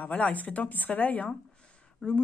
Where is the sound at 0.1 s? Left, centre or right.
Left.